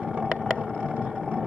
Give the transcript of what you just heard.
(no speech)